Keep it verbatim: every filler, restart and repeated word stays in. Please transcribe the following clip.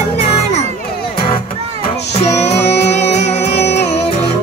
בננה. שלי.